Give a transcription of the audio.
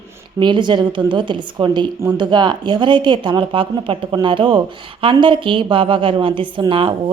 మేలు జరుగుతుందో తెలుసుకోండి. ముందుగా ఎవరైతే తమలపాకును పట్టుకున్నారో అందరికీ బాబాగారు అందిస్తున్న ఓ